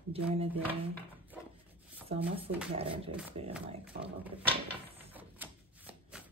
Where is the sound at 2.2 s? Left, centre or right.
Centre.